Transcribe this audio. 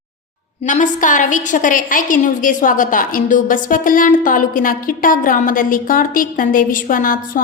ನಮಸ್ಕಾರ ವೀಕ್ಷಕರೇ, ಆಯ್ಕೆ ನ್ಯೂಸ್ಗೆ ಸ್ವಾಗತ. ಇಂದು ಬಸವಕಲ್ಯಾಣ ತಾಲೂಕಿನ ಕಿಟ್ಟ ಗ್ರಾಮದಲ್ಲಿ ಕಾರ್ತಿಕ್ ತಂದೆ ವಿಶ್ವನಾಥ್.